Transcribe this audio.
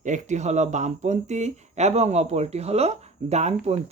একটি হলো বামপন্থী এবং অপরটি হলো ডানপন্থী।